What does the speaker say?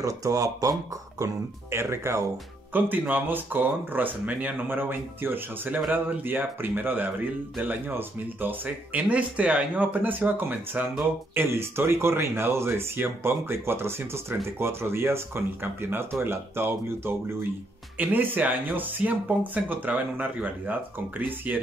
Derrotó a Punk con un RKO. Continuamos con WrestleMania número 28, celebrado el día 1 de abril del año 2012. En este año apenas iba comenzando el histórico reinado de CM Punk de 434 días con el campeonato de la WWE. En ese año, CM Punk se encontraba en una rivalidad con Chris Jericho.